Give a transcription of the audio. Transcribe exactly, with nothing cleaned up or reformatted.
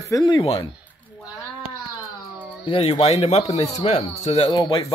Finley one. Wow. Yeah, you wind them up and they swim. So that little white